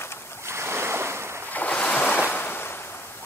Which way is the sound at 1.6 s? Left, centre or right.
Left.